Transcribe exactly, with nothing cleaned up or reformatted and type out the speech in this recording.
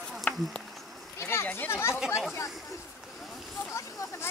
Ребят,